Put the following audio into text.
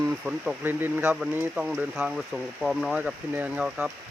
ฝนตกลินดินครับ วันนี้ต้องเดินทางไปส่งกระปอมน้อยกับพี่แนนเขาครับ